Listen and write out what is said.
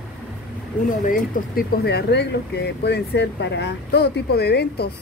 Uno de estos tipos de arreglos que pueden ser para todo tipo de eventos.